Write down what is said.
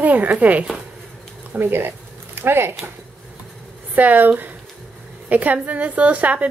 There, okay. Let me get it. Okay. So it comes in this little shopping